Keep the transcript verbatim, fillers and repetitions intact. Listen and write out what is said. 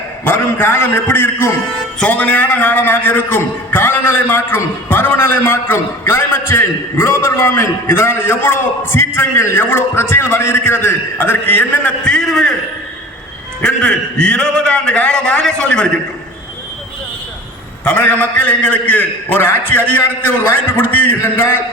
வரும் காலம் எப்படி இருக்கும்? சோதனையான காலமாக இருக்கும். காலநிலை மாற்றம், பருவநிலை மாற்றம், climate change, global warming, இதனால் எவ்வளவு சீற்றங்கள், எவ்வளவு பிரச்சனைகள் வர இருக்கிறது, அதற்கு என்னென்ன தீர்வுகள் என்று இருபது ஆண்டு காலமாக சொல்லி வருகின்றோம். தமிழக மக்கள் எங்களுக்கு ஒரு ஆட்சி அதிகாரத்தை ஒரு வாய்ப்பு கொடுத்தீர்கள் என்றால்.